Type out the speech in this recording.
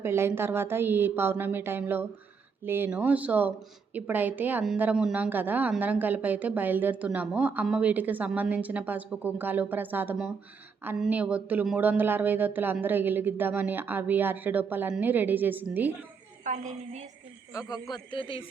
పెళ్ళైన తర్వాత ఈ పౌర్ణమి టైంలో లేను. సో ఇప్పుడైతే అందరం ఉన్నాం కదా, అందరం కలిపి అయితే బయలుదేరుతున్నాము. అమ్మ వీటికి సంబంధించిన పసుపు కుంకాలు, ప్రసాదము, అన్ని ఒత్తులు 365 ఒత్తులు అందరూ వెలిగిద్దామని అవి అరటి డొప్పలు అన్నీ రెడీ చేసింది. ఒక్కొక్క ఒత్తు.